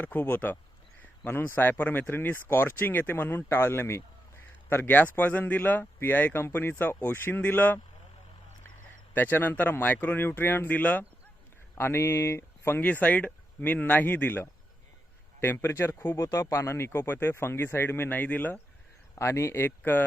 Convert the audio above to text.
खूप होतं म्हणून सायपरमेथ्रिननी स्कॉर्चिंग येते म्हणून टाळलं मी. तर गॅस पॉयझन दिलं, PI कंपनीचं ओशिन दिलं, त्याच्यानंतर मायक्रोन्युट्रियंट दिलं आणि फंगीसाईड मी नाही दिलं. टेम्परेचर खूप होतं, पानं निकोप होते, फंगीसाईड मी नाही दिलं. आणि एक.